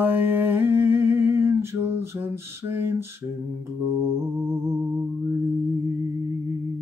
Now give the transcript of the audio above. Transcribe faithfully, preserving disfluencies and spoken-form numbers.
Angels and saints in glory.